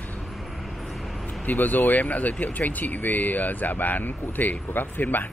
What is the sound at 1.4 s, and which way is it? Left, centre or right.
Speech, left.